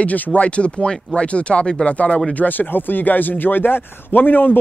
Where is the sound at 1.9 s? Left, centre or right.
Left.